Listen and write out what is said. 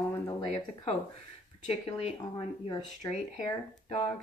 And the lay of the coat, particularly on your straight hair dogs.